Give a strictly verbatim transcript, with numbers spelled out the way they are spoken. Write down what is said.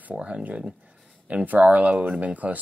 four hundred. And for Arlo, it would have been close.